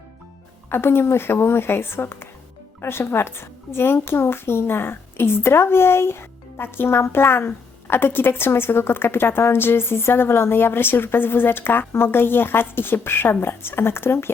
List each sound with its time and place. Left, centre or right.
0.7 s a woman's voice: left